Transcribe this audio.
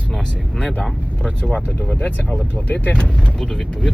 В носі не дам, працювати доведеться, але платити буду відповідно.